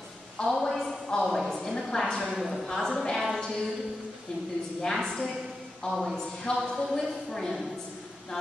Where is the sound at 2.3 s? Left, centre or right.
Centre.